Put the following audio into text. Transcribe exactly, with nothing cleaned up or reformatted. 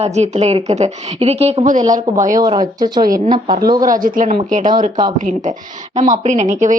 ராஜ்யத்தில் இருக்குது. இதை கேட்கும்போது எல்லாருக்கும் பயம் வரும், அச்சச்சோ என்ன பரலோக ராஜ்யத்தில் நமக்கு இடம் இருக்கா அப்படின்ட்டு. நம்ம அப்படி நினைக்கவே.